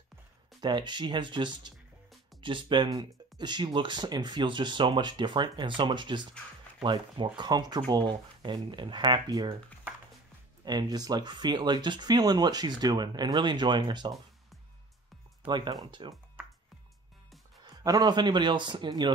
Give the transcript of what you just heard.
That she has just been, she looks and feels just so much different and so much just like more comfortable and happier and just like feel like just feeling what she's doing and really enjoying herself. I like that one too. I don't know if anybody else, you know,